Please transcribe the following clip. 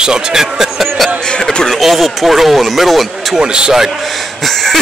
Something. I put an oval porthole in the middle and two on the side.